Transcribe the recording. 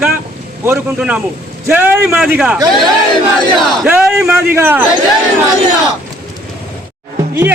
కోరుకుంటున్నాము. జై మాదిగా, జై మాదిగా. ఈ.